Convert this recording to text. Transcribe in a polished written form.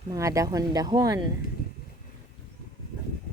Mga dahon-dahon.